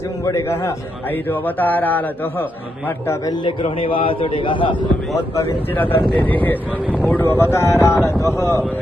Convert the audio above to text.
సింహుడిగా 5 అవతారాలతో మట్టపెల్లి గృహనివాసుడిగా ఉద్భవించిన తండ్రిని 3 అవతారాలతో.